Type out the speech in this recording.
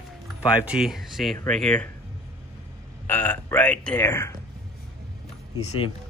5T, see right here? Right there. You see?